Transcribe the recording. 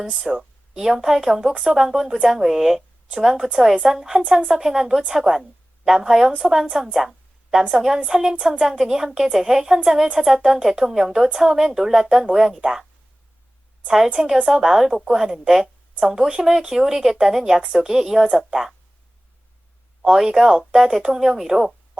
수, 이영팔 경북소방본부장 외에 중앙부처에선 한창섭 행안부 차관, 남화영 소방청장, 남성현 산림청장 등이 함께 재해 현장을 찾았던 대통령도 처음엔 놀랐던 모양이다. 잘 챙겨서 마을 복구하는데 정부 힘을 기울이겠다는 약속이 이어졌다. 어이가 없다. 대통령 위로.